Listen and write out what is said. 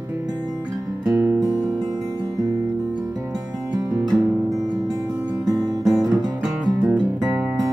(no speech)